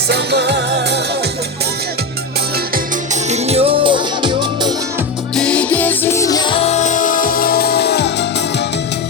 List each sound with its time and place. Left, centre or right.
0.1 s music: right
3.2 s music: right
5.3 s music: centre; by 8.6 s left